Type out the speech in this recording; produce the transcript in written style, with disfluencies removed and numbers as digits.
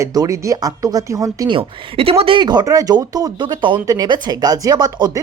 দড়ি দিয়ে আত্মঘাতী হন তিনিও। ইতিমধ্যে এই ঘটনায় যৌথ উদ্যোগে তদন্তে নেমেছে গাজিয়াবাদ ও।